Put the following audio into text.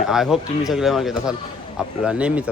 I hope तुम्ही सगळे मागे असाल. आपला नेहमीचा.